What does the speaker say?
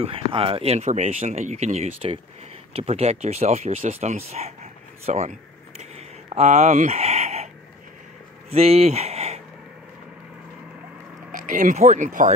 Information that you can use to protect yourself, your systems, so on. The important part